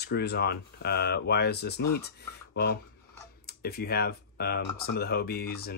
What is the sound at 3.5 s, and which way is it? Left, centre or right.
Speech, left.